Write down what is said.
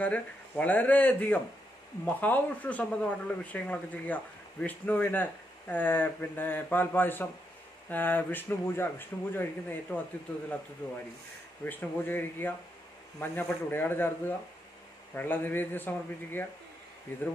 വളരെയധികം മഹാവിഷ്ണു സംബന്ധമായിട്ടുള്ള വിഷയങ്ങളൊക്കെ ചെയ്യുക. വിഷ്ണുവിന് പിന്നെ പാൽപായസം, വിഷ്ണു പൂജ കഴിക്കുന്ന ഏറ്റവും അത്യുത്തമത്തിൽ അത്യുത്തമമായിരിക്കും. വിഷ്ണു പൂജ കഴിക്കുക, മഞ്ഞപ്പട്ട് ഉടയാട ചാർത്തുക, വെള്ള നിവേദ്യം സമർപ്പിക്കുക, പിതൃ.